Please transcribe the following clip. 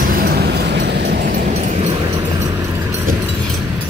(no speech)